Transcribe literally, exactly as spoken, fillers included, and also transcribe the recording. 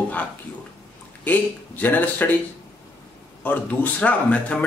भाग की ओर, एक जनरल स्टडीज और दूसरा मैथमेटिक्स।